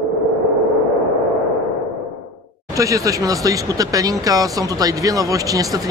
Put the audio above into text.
Cześć, jesteśmy na stoisku TP-Linka. Są tutaj dwie nowości. Niestety